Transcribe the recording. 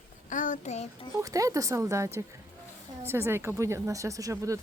А вот это? Ух ты, это солдатик. Все, зайка, будет, у нас сейчас уже будут.